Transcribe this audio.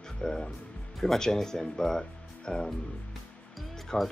pretty much anything, but the card.